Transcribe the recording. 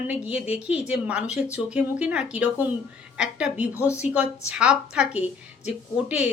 গিয়ে দেখি যে মানুষের চোখে মুখে না কীরকম একটা বিভৎসিকর ছাপ থাকে, যে কোর্টে।